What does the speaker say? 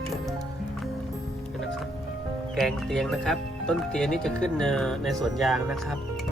นี่นะครับ แกงเตียงนะครับ ต้นเตียงนี้จะขึ้นในสวนยางนะครับ